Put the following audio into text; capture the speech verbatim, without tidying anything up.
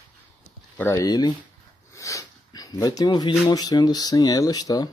Para ele. Vai ter um vídeo mostrando sem elas, tá?